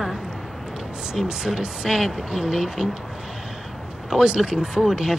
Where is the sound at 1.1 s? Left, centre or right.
Right.